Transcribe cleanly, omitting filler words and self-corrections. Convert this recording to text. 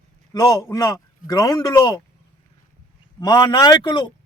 లో ఉన్న గ్రౌండ్లో మా నాయకులు.